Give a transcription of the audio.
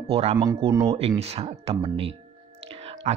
ora mengkono ing saktemene.